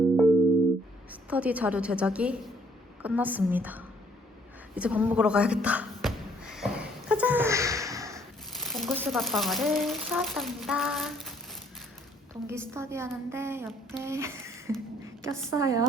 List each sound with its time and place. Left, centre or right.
1.3 s speech: centre
4.7 s a sound: centre
8.7 s speech: centre
12.3 s a woman's voice: centre